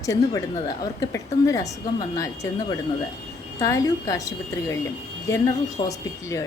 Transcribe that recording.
ചെന്നുപെടുന്നത്, അവർക്ക് പെട്ടെന്നൊരു അസുഖം വന്നാൽ ചെന്നുപെടുന്നത് താലൂക്ക് ആശുപത്രികളിലും ജനറൽ ഹോസ്പിറ്റലുകളിലും.